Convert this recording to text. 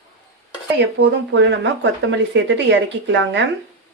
எப்போதும் போல் நம்ம கொத்தமல்லி சேர்த்துட்டு இறக்கிக்கலாங்க.